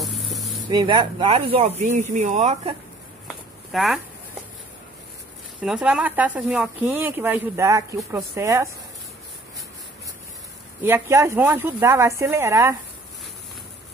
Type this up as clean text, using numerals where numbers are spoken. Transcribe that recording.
Vem vários ovinhos de minhoca, tá? Senão você vai matar essas minhoquinhas que vai ajudar aqui o processo. E aqui elas vão ajudar, vai acelerar.